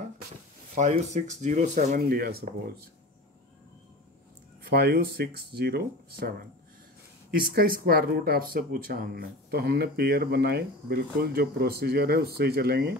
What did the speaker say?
5607 लिया सपोज, 5607, इसका square root आपसे पूछा हमने, तो हमने पेयर बनाए, बिल्कुल जो प्रोसीजर है उससे ही चलेंगे।